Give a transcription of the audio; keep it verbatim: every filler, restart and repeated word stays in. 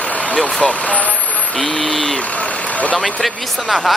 Meu foco. E vou dar uma entrevista na rádio.